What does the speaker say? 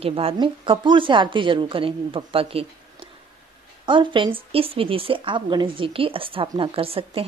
के बाद में कपूर से आरती जरूर करें बप्पा की। और फ्रेंड्स, इस विधि से आप गणेश जी की स्थापना कर सकते हैं।